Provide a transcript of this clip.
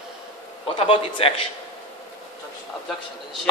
What about its action? Abduction.